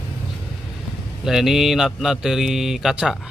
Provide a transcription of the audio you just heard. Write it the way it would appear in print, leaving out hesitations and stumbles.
Nah, ini nat-nat dari kaca.